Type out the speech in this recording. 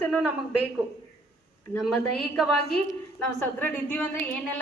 ನಮಗೆ ಬೇಕು. ನಮ್ಮ ದೈಹಿಕವಾಗಿ ನಾವು ಸದೃಢ ಇದ್ದೀವಿ ಅಂದ್ರೆ ಏನೆಲ್ಲ.